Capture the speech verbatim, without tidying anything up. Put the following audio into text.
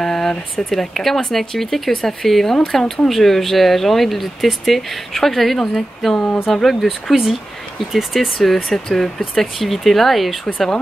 La sept et la quatre. Moi, c'est une activité que ça fait vraiment très longtemps que j'ai envie de tester. Je crois que j'avais vu dans, une, dans un vlog de Squeezie, il testait ce, cette petite activité là et je trouvais ça vraiment